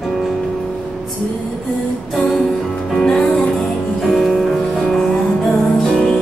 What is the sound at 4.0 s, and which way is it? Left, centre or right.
Music, centre.